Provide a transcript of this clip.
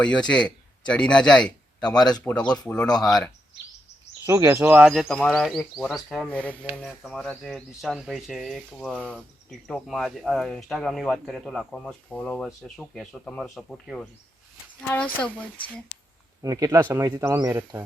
ભાઈઓ છે, ચડી ના જાય તમારા જ ફોટો પર ફૂલોનો હાર. શું કહેશો, આજે તમારા એક વર્ષ થયા મેરેજને ને તમારા જે દિશાંતભાઈ છે, એક ટિકટોકમાં આજે ઇન્સ્ટાગ્રામની વાત કરીએ તો લાખોમાં ફોલોવર્સ છે. શું કહેશો, તમારો સપોર્ટ કેવો છે? સારો સપોર્ટ છે. અને કેટલા સમયથી તમારા મેરેજ થયા?